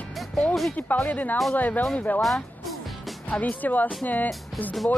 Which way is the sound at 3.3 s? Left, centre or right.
Left.